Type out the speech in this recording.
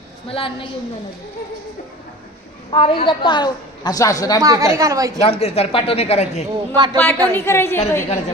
मला अन्न घेऊन जाणार. अरे हिला असं असं. माघारी घालवायची. रामकीर्तन पाठवणी करायची. हो, पाठवणी करायची. करायची करायची.